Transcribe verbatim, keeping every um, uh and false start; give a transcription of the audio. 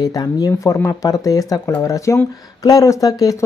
También forma parte de esta colaboración. Claro está que esto